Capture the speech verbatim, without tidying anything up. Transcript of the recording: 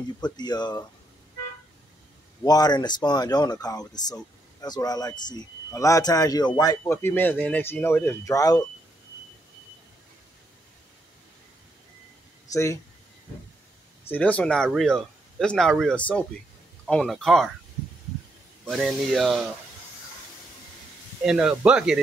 You put the uh, water and the sponge on the car with the soap. That's what I like to see. A lot of times you'll wipe for a few minutes, and then next thing you know, it just dry up. See? See, this one not real. It's not real soapy on the car. But in the, uh, in the bucket,